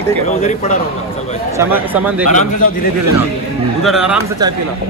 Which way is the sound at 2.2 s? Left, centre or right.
Left.